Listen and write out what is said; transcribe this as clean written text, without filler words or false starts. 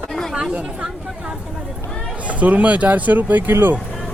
सुरमई 400 रुपये किलो.